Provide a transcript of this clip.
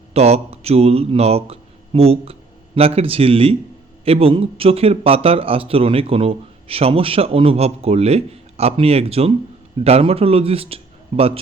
ত্বক, চুল, নখ, মুখ, নাকের ঝিল্লি এবং চোখের পাতার আস্তরণে কোনো সমস্যা অনুভব করলে আপনি একজন ডার্মাটোলজিস্ট বা।